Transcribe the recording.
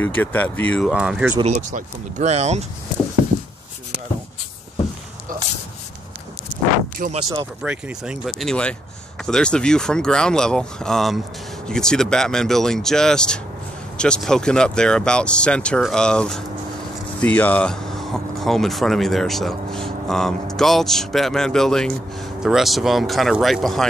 Get that view. Here's what it looks like from the ground. I don't kill myself or break anything, but anyway, so there's the view from ground level. You can see the Batman building just poking up there, about center of the home in front of me there. So Gulch, Batman building, the rest of them kind of right behind.